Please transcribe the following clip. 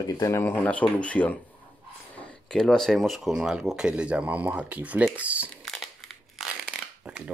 Aquí tenemos una solución que lo hacemos con algo que le llamamos aquí flex. Aquí lo